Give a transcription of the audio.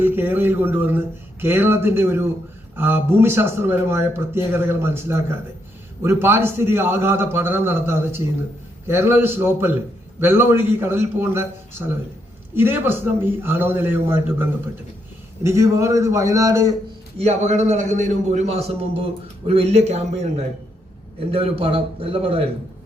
കേരളയിൽ കൊണ്ടുവന്ന് കേരളത്തിന്റെ ഒരു ഭൂമിശാസ്ത്രപരമായ പ്രത്യേകതകൾ മനസ്സിലാക്കാതെ ഒരു പാരിസ്ഥിതിക ആഘാത പഠനം നടത്താതെ ചെയ്യുന്നത്. കേരളം ഒരു സ്ലോപ്പല്ലേ, വെള്ളം ഒഴുകി കടലിൽ പോകേണ്ട സ്ഥലമല്ലേ. ഇതേ പ്രശ്നം ഈ ആണവ നിലയവുമായിട്ട് ബന്ധപ്പെട്ട് എനിക്ക് വേറെ ഇത് വയനാട് ഈ അപകടം നടക്കുന്നതിന് മുമ്പ് ഒരു മാസം മുമ്പ് ഒരു വലിയ ക്യാമ്പയിൻ ഉണ്ടായിരുന്നു. എന്റെ ഒരു പടം, നല്ല പടമായിരുന്നു.